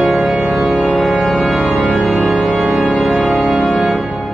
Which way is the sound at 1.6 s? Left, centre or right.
Centre.